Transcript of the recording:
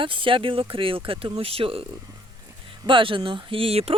Вся білокрилка, тому що бажано її.